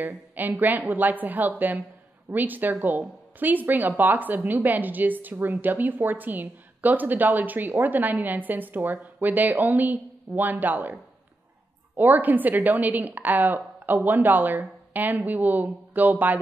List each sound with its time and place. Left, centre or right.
0.0 s a woman's voice: right
12.0 s a woman's voice: right